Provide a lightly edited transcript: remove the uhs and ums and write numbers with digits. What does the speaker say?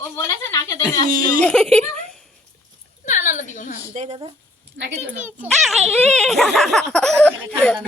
ও বলেছে নাকে দেবে আজকে। না না না, দিও না। দে দাদা। নাকে দিও না।